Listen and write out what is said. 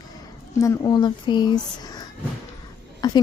And then all of these, I think.